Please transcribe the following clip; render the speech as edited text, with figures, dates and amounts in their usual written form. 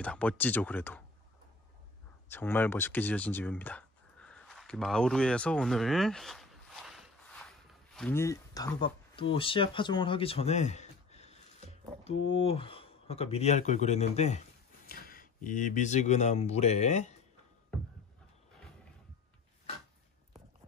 멋지죠. 그래도 정말 멋있게 지어진 집입니다. 마우루에서 오늘 미니 단호박도 씨앗 파종을 하기 전에 또 아까 미리 할 걸 그랬는데 이 미지근한 물에.